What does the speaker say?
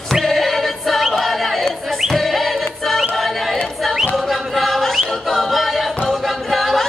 Стелется, валяется, стелется, валяется, по лугам трава шелковая, по лугам трава.